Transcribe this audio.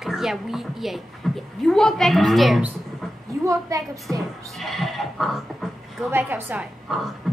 Yeah. You walk back upstairs. You walk back upstairs. Go back outside.